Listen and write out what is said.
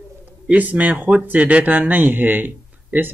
इसमें खुद से डेटा नहीं है। इस।